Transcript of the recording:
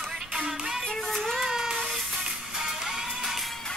Am I ready for love?